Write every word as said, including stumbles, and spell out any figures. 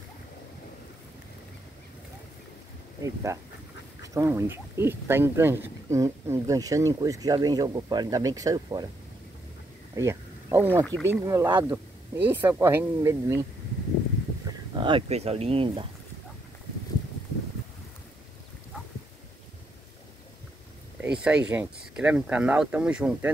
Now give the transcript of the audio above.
Eita. Estão onde? Ih, tá engan... enganchando em coisa que já vem jogou fora. Ainda bem que saiu fora. Aí, ó. Olha um aqui bem do meu lado. Ih, saiu correndo no meio de mim. Ai, coisa linda. É isso aí, gente. Se inscreve no canal, tamo junto, hein?